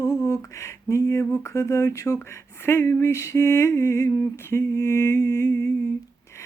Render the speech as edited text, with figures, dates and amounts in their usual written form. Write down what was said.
Niye bu kadar çok sevmişim ki?